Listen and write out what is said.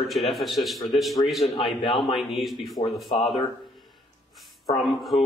Church at Ephesus, for this reason I bow my knees before the Father, from whom